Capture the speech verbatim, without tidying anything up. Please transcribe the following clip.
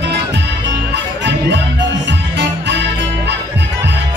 ¿Dónde andas?